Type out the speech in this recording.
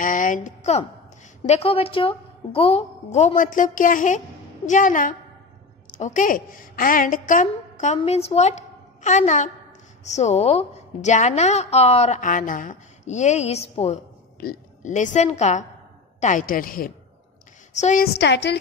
And come. देखो बच्चों, गो, गो मतलब क्या है? जाना। Okay, and come, come means what? आना। सो जाना और आना, ये इस लेसन का टाइटल है। सो इस टाइटल।